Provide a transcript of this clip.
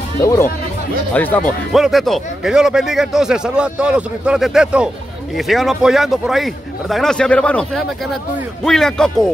Seguro. Ahí estamos. Bueno, Teto, que Dios los bendiga entonces. Saluda a todos los suscriptores de Teto y síganlo apoyando por ahí, ¿verdad? Gracias, mi hermano. ¿Cómo se llama el canal tuyo? William Coco.